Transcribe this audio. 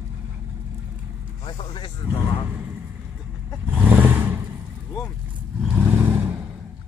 Ajol, nézd alá. Bum.